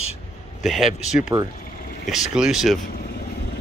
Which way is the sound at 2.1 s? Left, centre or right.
Centre.